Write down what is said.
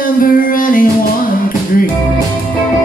Remember anyone can dream.